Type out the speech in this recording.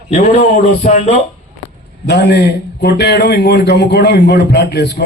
ఎవడో వాడు వస్తాడో దాన్ని కొట్టేయడం, ఇంకోని అమ్ముకోవడం, ఇంకోటి ప్లాట్లు వేసుకోవడం.